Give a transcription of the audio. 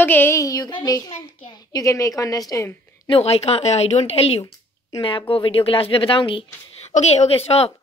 Okay, you can make on next time. No, I can't. I don't tell you. मैं आपको video class में बताऊंगी। Okay, stop.